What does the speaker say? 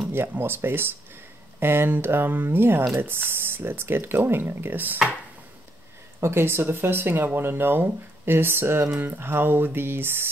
Yeah, more space. And yeah, let's get going, I guess. Okay, so the first thing I want to know is how these